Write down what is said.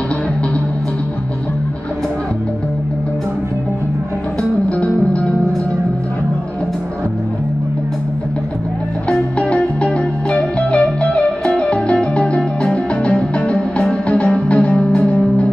(no speech)